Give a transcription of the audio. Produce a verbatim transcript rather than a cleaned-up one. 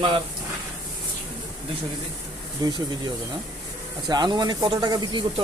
আপনার দুইশো কেজি। দুইশো কেজি হবে না? আচ্ছা, আনুমানিক কত টাকা বিক্রি করতে?